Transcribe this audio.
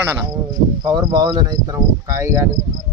Power బాగుందని ఇస్తున్నాము కాయ కానీ.